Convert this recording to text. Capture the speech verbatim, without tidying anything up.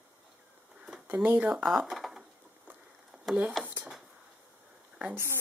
The needle up, lift and